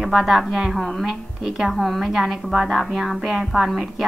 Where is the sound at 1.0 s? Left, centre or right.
Centre.